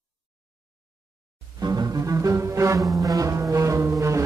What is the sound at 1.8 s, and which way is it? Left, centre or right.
Music, right.